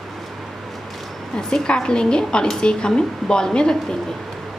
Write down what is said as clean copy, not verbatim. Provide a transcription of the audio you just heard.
ऐसे काट लेंगे और इसे एक हमें बॉल में रख देंगे।